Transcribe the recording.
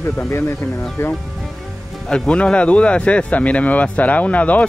También de inseminación. Algunos la duda es esta, miren, me bastará una dosis.